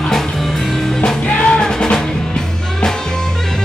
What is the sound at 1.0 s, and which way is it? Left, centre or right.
Music, left.